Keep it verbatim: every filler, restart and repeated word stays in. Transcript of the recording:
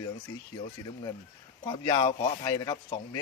ลืองสีเขียวสีน้ำเงิน ความยาวขออภัยนะครับสองเมตร